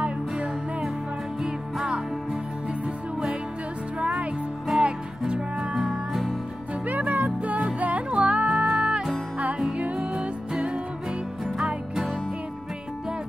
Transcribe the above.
I will never give up. This is the way to strike back. Try to be better than what I used to be. I could eat read.